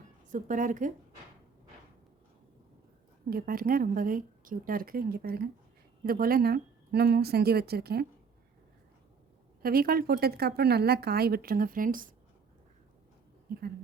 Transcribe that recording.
சூப்பராக இருக்குது. இங்கே பாருங்கள், ரொம்பவே க்யூட்டாக இருக்குது. இங்கே பாருங்கள், இது போல் நான் இன்னமும் செஞ்சு வச்சுருக்கேன். ஃபெவிகால் போட்டதுக்கப்புறம் நல்லா காய் விட்டுருங்க ஃப்ரெண்ட்ஸ். இங்கே பாருங்கள்.